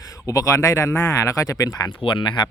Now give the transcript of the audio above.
อุปกรณ์ได้ด้านหน้าแล้วก็จะเป็นผานพวนนะครับ